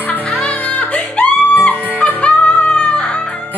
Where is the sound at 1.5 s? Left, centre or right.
Left; by 3.4 s centre.